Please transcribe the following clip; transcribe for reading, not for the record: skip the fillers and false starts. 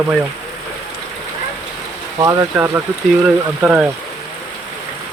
జలమయం. పాదచారులకు తీవ్ర అంతరాయం.